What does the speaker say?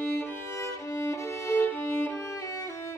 (no speech)